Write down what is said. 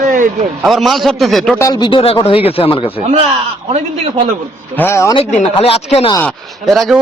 আবার মাল ছাড়তেছে। Total video record হয়ে গেছে আমার কাছে। আমরা অনেকদিন থেকে ফলো করছি। হ্যাঁ, অনেকদিন না, খালি আজকে না, এর আগে।